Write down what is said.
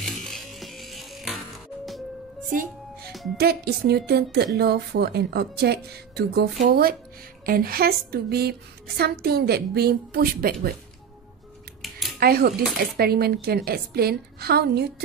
See, that is Newton's third law for an object to go forward and has to be something that being pushed backward. I hope this experiment can explain how Newton